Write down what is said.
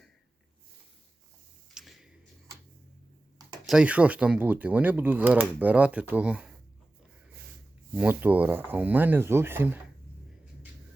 Та й що ж там бути? Вони будуть зараз збирати того мотора. А у мене зовсім.